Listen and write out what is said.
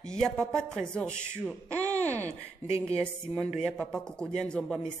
Ya papa Trésor Chou. Ndenge ya Simondo ya papa Kokodia Nzombo.